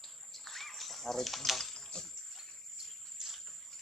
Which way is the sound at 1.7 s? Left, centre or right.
Left.